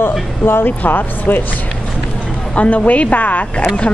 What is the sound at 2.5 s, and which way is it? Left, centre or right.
Speech, left.